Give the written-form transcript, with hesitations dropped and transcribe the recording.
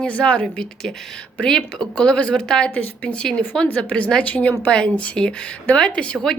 Заробітки, коли ви звертаєтесь в пенсійний фонд за призначенням пенсії. Давайте сьогодні.